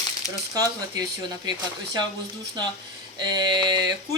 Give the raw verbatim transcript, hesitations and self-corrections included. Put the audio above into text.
Розказувати ось, наприклад, оця воздушна е, кулька.